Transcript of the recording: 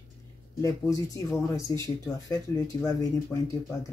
Les positifs vont rester chez toi. Faites-le, tu vas venir pointer par.